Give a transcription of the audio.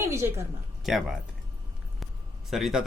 विजय करणार. क्या बात है. सरिता.